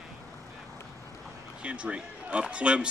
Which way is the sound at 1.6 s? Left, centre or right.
Right.